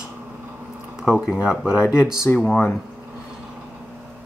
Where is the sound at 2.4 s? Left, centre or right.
Left.